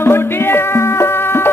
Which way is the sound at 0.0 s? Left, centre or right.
Left.